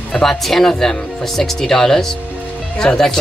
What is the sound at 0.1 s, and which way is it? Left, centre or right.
Speech, centre.